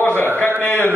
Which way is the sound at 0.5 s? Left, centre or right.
Left.